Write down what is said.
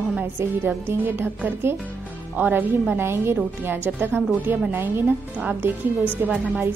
हम ऐसे ही रख देंगे ढक करके और अभी हम बनाएंगे रोटियां। जब तक हम रोटियां बनाएंगे ना तो आप देखेंगे उसके बाद हमारी।